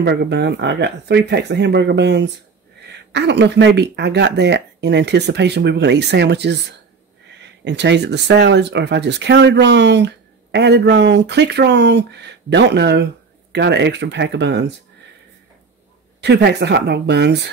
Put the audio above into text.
Hamburger bun. I got 3 packs of hamburger buns. I don't know if maybe I got that in anticipation we were going to eat sandwiches and change it to salads, or if I just counted wrong, added wrong, clicked wrong. Don't know. Got an extra pack of buns. 2 packs of hot dog buns.